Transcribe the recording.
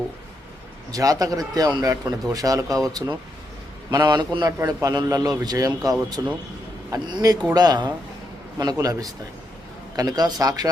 జాతకరీత్యా ఉండేటువంటి దోషాలు కావచ్చును, మనం అనుకున్నటువంటి పనులలో విజయం కావచ్చును, అన్నీ కూడా మనకు లభిస్తాయి. కనుక సాక్షాత్.